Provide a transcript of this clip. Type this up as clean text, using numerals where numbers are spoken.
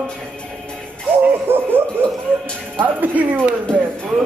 I mean he was that, fool.